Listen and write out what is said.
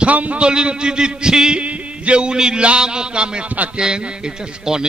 প্রথম দলিলটি দিচ্ছি যে উনি লা মোকামে থাকেন, এটা অনেক।